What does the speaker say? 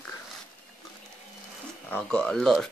I've got a lot of